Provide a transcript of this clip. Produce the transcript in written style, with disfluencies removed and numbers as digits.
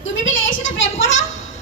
তুমি বিলে এর সাথে প্রেম করো?